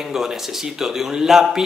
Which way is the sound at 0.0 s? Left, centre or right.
Centre.